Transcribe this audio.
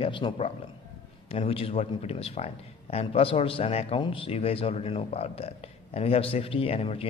Apps, no problem, and which is working pretty much fine. And passwords and accounts, you guys already know about that. And we have safety and emergency.